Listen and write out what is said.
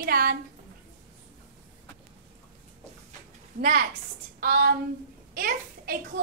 On. Next, if a